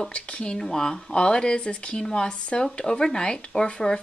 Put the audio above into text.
Quinoa. All it is is quinoa soaked overnight or for a